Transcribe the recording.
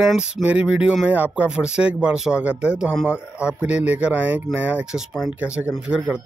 Friends, मेरी video में आपका फिर से एक बार स्वागत है। तो हम आपके लिए लेकर आए हैं एक नया एक्सेस पॉइंट कैसे कॉन्फ़िगर करते।